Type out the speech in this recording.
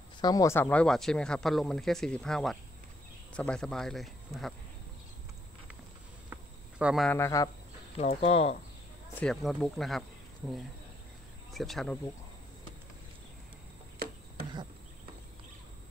ทั้งหมด 300 วัตต์ใช่ไหมครับ พัดลมมันแค่ 45 วัตต์ สบายๆเลยนะครับ ต่อมานะครับ เราก็เสียบโน้ตบุ๊กนะครับนี่เสียบชาร์จโน้ตบุ๊กนะครับ